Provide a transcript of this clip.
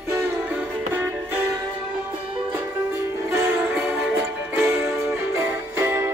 (no speech)